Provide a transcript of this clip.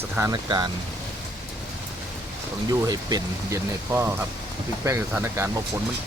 สถานการณ์ ต้องอยู่ให้เป็นเย็นให้พ่อครับพลิกแพลงสถานการณ์ว่าฝนมัน